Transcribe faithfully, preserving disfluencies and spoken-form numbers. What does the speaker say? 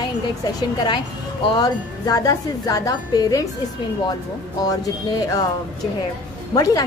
इनका एक सेशन कराएं और ज़्यादा से ज़्यादा पेरेंट्स इसमें इन्वॉल्व हों और जितने जो है मल्टी।